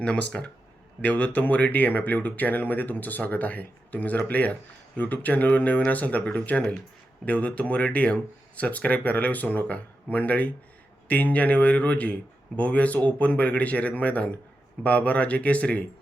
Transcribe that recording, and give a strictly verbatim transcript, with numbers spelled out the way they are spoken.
नमस्कार, Devdatt More D M आपल्या YouTube चॅनलमध्ये तुमचं स्वागत आहे. तुम्ही जर आपल्या या यूट्यूब चॅनलवर नवीन असाल तर आपलं YouTube channel Devdatt More D M subscribe करायला विसरू नका. मंडळी, तीन जानेवारी रोजी भव्य असं ओपन बैलगाडी शर्यत मैदान बाबा राजे केसरी.